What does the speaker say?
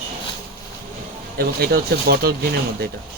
এবং এটা হচ্ছে বটল গ্রিনের মধ্যে এটা।